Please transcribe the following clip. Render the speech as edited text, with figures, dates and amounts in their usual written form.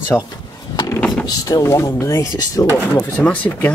Top. There's still one underneath, it's still won't come off. It's a massive gap.